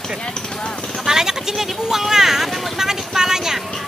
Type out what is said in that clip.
Kepalanya kecilnya dibuang lah, apa yang mau dimakan di kepalanya?